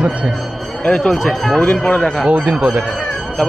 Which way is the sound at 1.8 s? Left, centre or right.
Left.